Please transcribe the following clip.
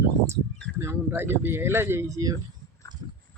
અને હું રાજો બે હેલા જઈએ છીએ.